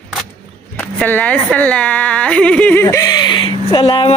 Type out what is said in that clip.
Salam, salam. Salam.